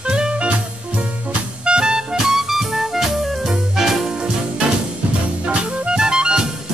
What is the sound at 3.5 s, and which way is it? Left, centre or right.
Music, centre.